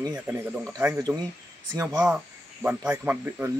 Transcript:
Ngi ha kane ka dong ka thaiñ ka jong ngi, sngewbha ban phai khmat.